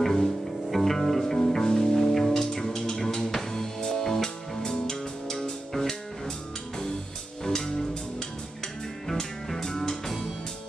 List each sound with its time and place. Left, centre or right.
0.0 s music: centre
1.4 s music: left
2.5 s music: left
4.6 s music: left
5.4 s music: centre
7.4 s music: centre
9.0 s music: centre
10.0 s music: centre